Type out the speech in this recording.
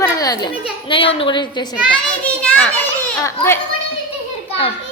പറഞ്ഞില്ല, ഞാൻ ഒന്നുകൂടി ഡിക്റ്റേഷൻ എടുക്കാം. ആ, ആ, ആ.